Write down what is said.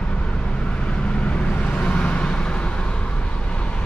(no speech)